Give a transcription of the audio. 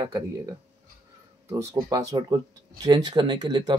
करिएगा? तो उसको पासवर्ड को चेंज करने के लिए तो।